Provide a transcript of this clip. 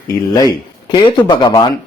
இல்லை. கேது பகவான்.